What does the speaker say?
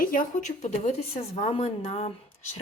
Я хочу подивитися з вами на